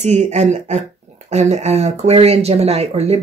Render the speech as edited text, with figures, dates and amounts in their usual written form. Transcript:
See an Aquarian, Gemini, or Libra.